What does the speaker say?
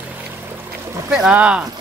Capek lah.